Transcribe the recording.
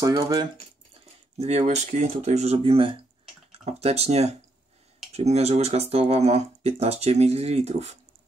Sojowy, dwie łyżki, tutaj już robimy aptecznie. Przyjmuję, że łyżka stołowa ma 15 ml.